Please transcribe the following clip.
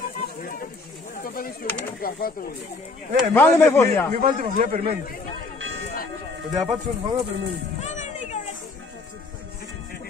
Βάλε με φωτιά. Μην βάλετε φωτιά, περιμένετε. Ο διαπάτησε φωτιά, περιμένετε.